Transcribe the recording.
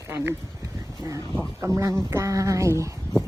กัน ออกกำลังกาย